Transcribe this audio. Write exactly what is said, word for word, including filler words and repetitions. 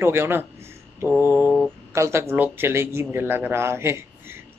हो गया हूँ ना, तो कल तक व्लॉग चलेगी मुझे लग रहा है।